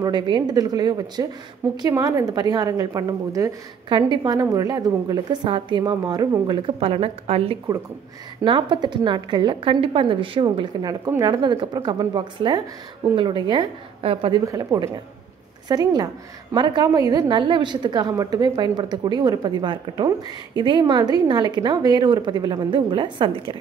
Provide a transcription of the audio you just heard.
நம்மளுடைய வேண்டுதல்களையோ வச்சு முக்கியமான இந்த பரிகாரங்கள் பண்ணும்போது கண்டிப்பான முறையில் அது உங்களுக்கு சாத்தியமாக மாறும், உங்களுக்கு பலனை அள்ளி கொடுக்கும். 48 நாட்களில் கண்டிப்பாக அந்த விஷயம் உங்களுக்கு நடக்கும். நடந்ததுக்கப்புறம் கமெண்ட் பாக்ஸில் உங்களுடைய பதிவுகளை போடுங்க, சரிங்களா? மறக்காமல் இது நல்ல விஷயத்துக்காக மட்டுமே பயன்படுத்தக்கூடிய ஒரு பதிவாக இருக்கட்டும். இதே மாதிரி நாளைக்கு நான் வேறு ஒரு பதிவில் வந்து உங்களை சந்திக்கிறேன்.